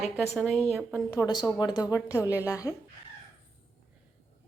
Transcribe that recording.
बारीक असं नाही आहे, पण थोडंसं ओबडधोबड ठेवलेलं आहे.